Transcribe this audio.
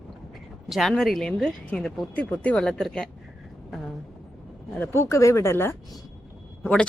ஜான்வரியிலேருந்து இந்த பொத்தி பொத்தி வளர்த்துருக்கேன். அதை பூக்கவே விடலை. உடச்சி.